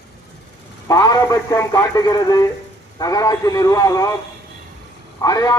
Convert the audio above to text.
பாரபட்சம் காட்டுகிறது நகராட்சி நிர்வாகம். அடையாள.